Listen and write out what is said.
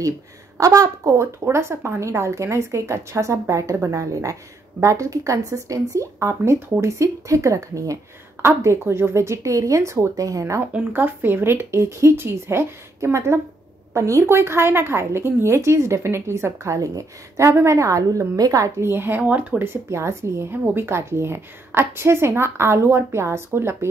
अब आपको थोड़ा सा पानी डाल के ना इसका एक अच्छा सा बैटर बना लेना है। बैटर की कंसिस्टेंसी आपने थोड़ी सी थिक रखनी है। अब देखो, जो वेजिटेरियंस होते हैं ना, उनका फेवरेट एक ही चीज़ है कि मतलब पनीर कोई खाए ना खाए, लेकिन ये चीज़ डेफिनेटली सब खा लेंगे। तो यहाँ पे मैंने आलू लंबे काट लिए हैं और थोड़े से प्याज लिए हैं, वो भी काट लिए हैं। अच्छे से ना आलू और प्याज को लपेट।